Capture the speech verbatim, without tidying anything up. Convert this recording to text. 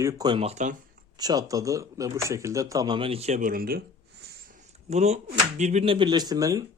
Yük koymaktan çatladı ve bu şekilde tamamen ikiye bölündü. Bunu birbirine birleştirmenin